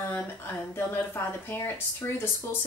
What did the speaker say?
They'll notify the parents through the school